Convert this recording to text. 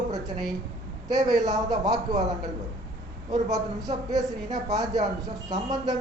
பிரச்சனை, தேவையில்லாத வாக்குவாதங்கள் வரும். ஒரு 10 நிமிஷம் பேசுனீங்கன்னா 15 நிமிஷம் சம்பந்தமே.